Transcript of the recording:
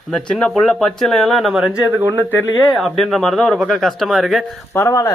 அந்த சின்ன புள்ள பச்சில எல்லாம் நம்ம ரஞ்சிதத்துக்கு ஒன்றும் தெரியலையே அப்படின்ற மாதிரி தான் ஒரு பக்கம் கஷ்டமா இருக்கு. பரவாயில்ல.